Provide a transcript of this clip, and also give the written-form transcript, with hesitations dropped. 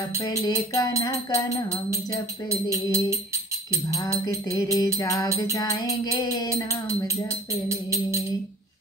ले कान्हा का नाम जप ले, कि भाग तेरे जाग जाएंगे नाम जप ले।